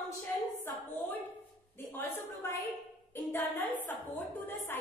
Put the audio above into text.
Function, support. They also provide internal support to the